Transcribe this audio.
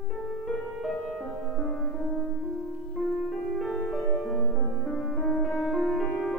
(no speech)